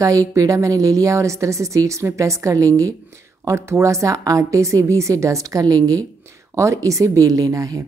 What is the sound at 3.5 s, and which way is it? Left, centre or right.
A woman's voice, right.